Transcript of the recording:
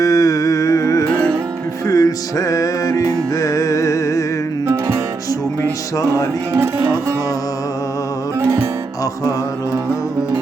Püfül serinden su misali akar, akar.